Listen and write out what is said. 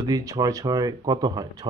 যদি 6 6 কত হয়?